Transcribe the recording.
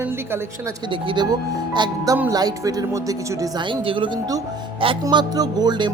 Friendly collection আজকে দেখিয়ে দেবো, একদম লাইট ওয়েটের মধ্যে কিছু ডিজাইন, যেগুলো কিন্তু একমাত্র গোল্ড।